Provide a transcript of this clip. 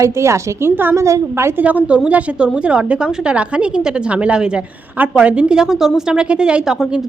বাড়িতেই আসে, কিন্তু আমাদের বাড়িতে যখন তরমুজ আসে তরমুজের অর্ধেক অংশটা রাখা নিয়ে কিন্তু একটা ঝামেলা হয়ে যায়। আর পরের দিনকে যখন তরমুজটা আমরা খেতে যাই তখন কিন্তু